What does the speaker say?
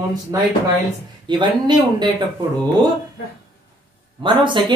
Nitriles ఇవన్నీ ఉండేటప్పుడు మనం సెకండ్.